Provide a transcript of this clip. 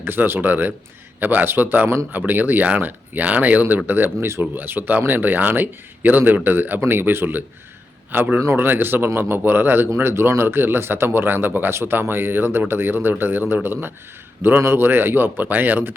கிருஷ்ணர் சொல்கிறாரு, எப்போ அஸ்வத்தாமன் அப்படிங்கிறது யானை, யானை இறந்து விட்டது அப்படின்னு நீ சொல்லு. அஸ்வத்தாமன் என்ற யானை இறந்து விட்டது அப்படின்னு நீங்கள் போய் சொல்லு அப்படின்னு உடனே கிருஷ்ண பரமாத்மா போகிறாரு. அதுக்கு முன்னாடி துரோணருக்கு எல்லாம் சத்தம் போடுறாங்க. அந்த பக்கம் அஸ்வத்தாமா இறந்து விட்டது, இறந்து விட்டது, இறந்து விட்டதுன்னா துரோணருக்கு ஒரே ஐயோ அப்போ பையன்.